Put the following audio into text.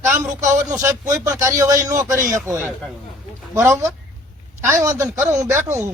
કામ રૂકાવટનું સાહેબ કોઈ પણ કાર્યવાહી ન કરી શકો એ. બરોબર, કાંઈ વાંધો નહીં, કરો, હું બેઠો હું.